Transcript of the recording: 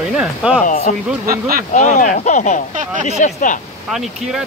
होइन, सुँगुर बुङ्गुर। विशेषता। अनि किराँत।